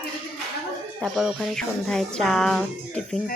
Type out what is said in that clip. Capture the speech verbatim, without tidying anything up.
তারপর ওখানে সন্ধ্যায় চা, টিফিন।